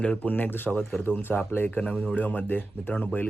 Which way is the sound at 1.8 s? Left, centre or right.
Left.